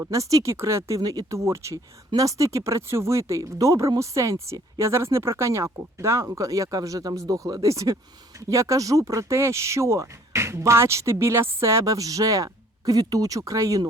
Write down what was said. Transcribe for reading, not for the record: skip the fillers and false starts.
Настільки креативний і творчий, настільки працьовитий, в доброму сенсі. Я зараз не про коняку, да, яка вже там здохла десь. Я кажу про те, що бачте біля себе вже квітучу країну.